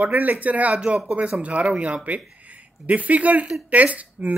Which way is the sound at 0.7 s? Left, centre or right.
Centre.